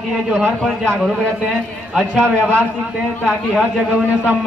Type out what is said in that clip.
जो हर पल जागरूक रहते हैं, अच्छा व्यवहार सीखते हैं ताकि हर जगह उन्हें सम्मान।